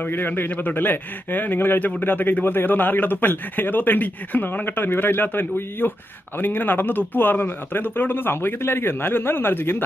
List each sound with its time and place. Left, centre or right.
0.0 s a man's voice: left